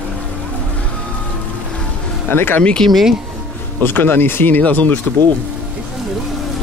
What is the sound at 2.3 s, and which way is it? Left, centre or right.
Speech, left.